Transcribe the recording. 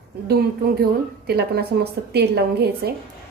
दुमटून घेऊन तिला पण असं मस्त तेल लावून घ्यायचं आहे.